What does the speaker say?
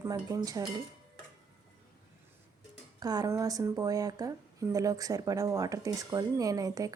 మగ్గించాలి. కారం వాసన పోయాక ఇందులోకి సరిపడా వాటర్ తీసుకోవాలి. నేనైతే.